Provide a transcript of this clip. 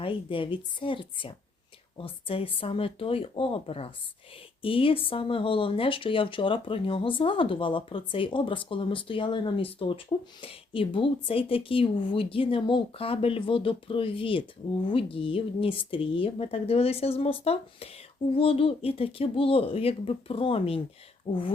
Йде від серця. Ось це саме той образ. І саме головне, що я вчора про нього згадувала, про цей образ, коли ми стояли на місточку, і був цей такий у воді, немов кабель водопровід у воді, в Дністрі. Ми так дивилися з моста у воду, і таке було, якби промінь у воді.